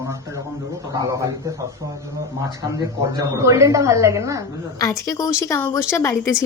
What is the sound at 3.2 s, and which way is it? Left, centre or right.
A woman's voice, right.